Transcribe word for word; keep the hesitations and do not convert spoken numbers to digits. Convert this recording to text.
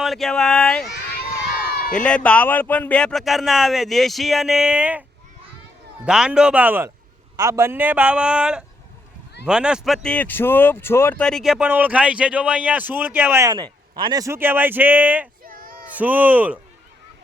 બાવળ કહેવાય? એટલે બાવળ પણ બે પ્રકારના આવે, દેશી અને ગાંડો બાવળ. આ બંને બાવળ વનસ્પતિ ક્ષુપ છોડ તરીકે પણ ઓળખાય છે. જોવો, અહીંયા શૂળ કહેવાય આને. આને શું કહેવાય છે? શૂળ.